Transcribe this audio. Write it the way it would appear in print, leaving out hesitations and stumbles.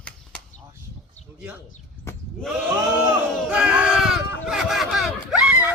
여기야?